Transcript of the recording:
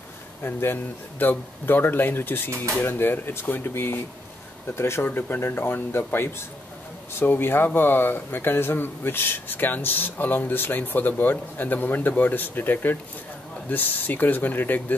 And then the dotted lines which you see here and there, it's going to be the threshold dependent on the pipes. So we have a mechanism which scans along this line for the bird, and the moment the bird is detected, this seeker is going to detect this.